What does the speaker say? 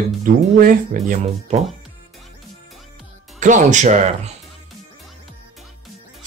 2, vediamo un po'. Clauncher.